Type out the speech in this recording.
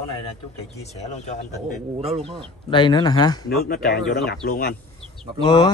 Cái này là chú Kỳ chia sẻ luôn cho anh Tình biết. Đó luôn á. Đây nữa nè hả? Nước nó tràn vô nó ngập luôn anh. Mưa.